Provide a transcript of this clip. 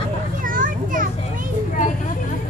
Right.